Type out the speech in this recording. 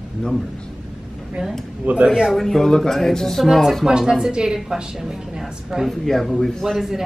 Numbers. Really? Oh, Well, that's, Go yeah, when you look at the look on, it's a table. small, So that's a question, that's a small number. data question we can ask, right? Yeah, but we've. What is it?